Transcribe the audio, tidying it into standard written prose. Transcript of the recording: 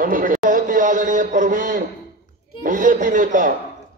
बहुत ही आदरणीय प्रवीण बीजेपी नेता।